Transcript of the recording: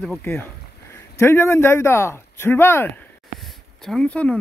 볼게요. 절벽은 자유다. 출발! 장소는.